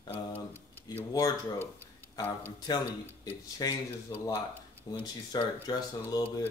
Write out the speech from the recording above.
Your wardrobe, I'm telling you, it changes a lot. Once you start dressing a little bit.